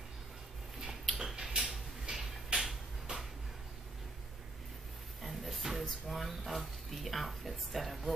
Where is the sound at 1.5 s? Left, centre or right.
Centre.